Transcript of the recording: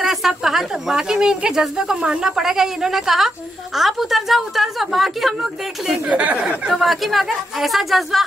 सब कहा, तो बाकी में इनके जज्बे को मानना पड़ेगा। इन्होंने कहा आप उतर जाओ उतर जाओ, बाकी हम लोग देख लेंगे। तो बाकी में अगर ऐसा जज्बा।